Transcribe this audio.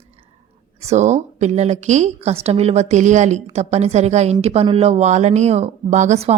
So పిల్లలకి కష్టం విలువ తెలియాలి తప్పనిసరిగా. ఇంటి పనుల్లో వాళ్ళని భాగస్వాములు.